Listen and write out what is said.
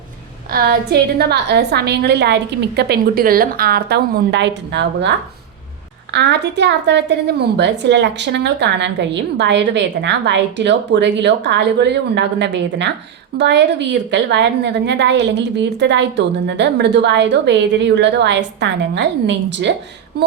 ചേരുന്ന സമയങ്ങളിലായിരിക്കും മിക്ക പെൺകുട്ടികളിലും ആർത്തവം ഉണ്ടായിട്ടുണ്ടാവുക. ആദ്യത്തെ ആർത്തവത്തിന് മുമ്പ് ചില ലക്ഷണങ്ങൾ കാണാൻ കഴിയും. വയറുവേദന, വയറ്റിലോ പുറകിലോ കാലുകളിലോ ഉണ്ടാകുന്ന വേദന, വയറ് വീർക്കൽ, വയർ നിറഞ്ഞതായി അല്ലെങ്കിൽ വീർത്തതായി തോന്നുന്നത്, മൃദുവായതോ വേദനയുള്ളതോ ആയ സ്ഥാനങ്ങൾ, നെഞ്ച്.